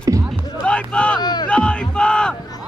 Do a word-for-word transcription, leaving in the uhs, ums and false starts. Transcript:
Läufer! Läufer!